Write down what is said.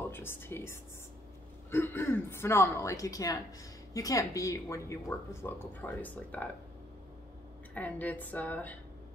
Just tastes phenomenal. Like you can't beat when you work with local produce like that. And it's